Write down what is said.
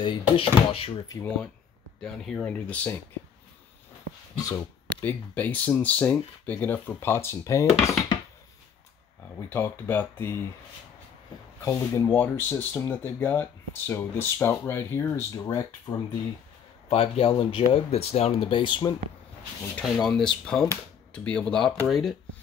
A dishwasher if you want down here under the sink. So big basin sink, big enough for pots and pans. We talked about the Culligan water system that they've got. So this spout right here is direct from the 5-gallon jug that's down in the basement. We turn on this pump to be able to operate it.